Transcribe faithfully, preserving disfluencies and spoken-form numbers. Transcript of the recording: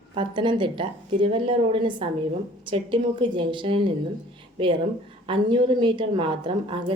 പത്തനംതിട്ട തിരുവല്ല റോഡിന് സമീപം ചെട്ടിമുക്ക് ജംഗ്ഷനിൽ നിന്നും വെറും അഞ്ഞൂറ് മീറ്റർ മാത്രം അകലെ.